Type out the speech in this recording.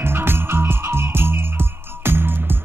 (no speech)